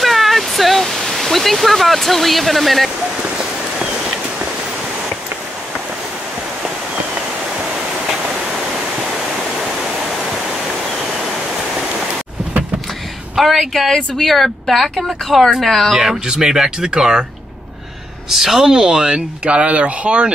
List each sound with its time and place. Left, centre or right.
0.0 s speech: centre
9.6 s waterfall: centre
13.4 s speech: centre
13.9 s speech: centre
14.3 s speech: centre
15.9 s speech: centre
18.3 s speech: centre
18.7 s speech: right